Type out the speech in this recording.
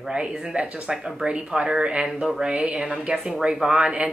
Right? Isn't that just like a Brady Potter and Lorraine, and I'm guessing Rayvon and